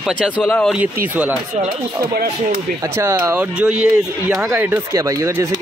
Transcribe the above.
50 वाला और ये 30 वाला। 30 वाला, उससे बड़ा 100 रुपये। अच्छा, और जो ये यहाँ का एड्रेस क्या भाई, अगर जैसे?